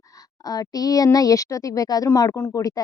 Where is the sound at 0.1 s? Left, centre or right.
Left.